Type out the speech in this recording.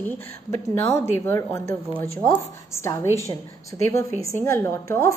But now they were on the verge of starvation. So they were facing a lot of